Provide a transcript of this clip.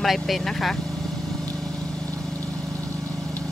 อะไรเป็นนะคะ